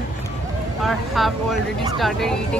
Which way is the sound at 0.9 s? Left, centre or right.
Centre.